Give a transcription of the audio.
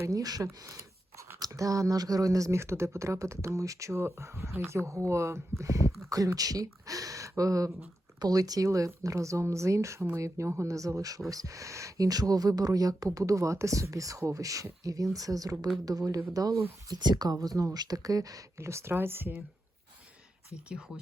Раніше. Та наш герой не зміг туди потрапити, тому що його ключі полетіли разом з іншими, і в нього не залишилось іншого вибору, як побудувати собі сховище. І він це зробив доволі вдало і цікаво. Знову ж таки, ілюстрації, які хочуть.